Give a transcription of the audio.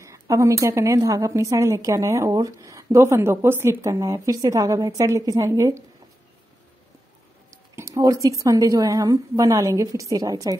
अब हमें क्या करना है, धागा अपनी साइड लेके आना है और 2 फंदों को स्लिप करना है। फिर से धागा बैक साइड लेके जाएंगे और 6 फंदे जो है हम बना लेंगे फिर से राइट साइड।